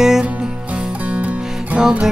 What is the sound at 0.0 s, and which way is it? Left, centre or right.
Music, centre.